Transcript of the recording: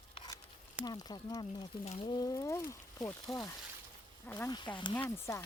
งามคักงามแน่พี่น้องเอ้ยโพดพ่อ อลังการงานสร้าง